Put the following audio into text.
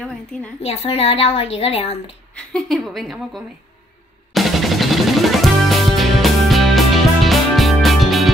Valentina. Me hace una hora voy a llegar de hambre. Pues venga, vamos a comer.